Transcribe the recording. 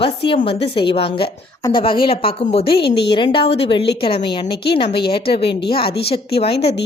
அவசியம் வந்து செய்வாங்க. அந்த வகையில் பார்க்கும்போது இந்த இரண்டாவது வெள்ளிக்கிழமை அன்னைக்கு நம்ம ஏற்ற வேண்டிய அதிசக்தி வாய்ந்த